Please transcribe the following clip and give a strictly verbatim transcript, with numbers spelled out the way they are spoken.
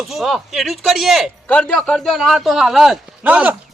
છું, એનું જ કરીએ. કર દો, કર દો, ના તો હાલ જ. ના તો.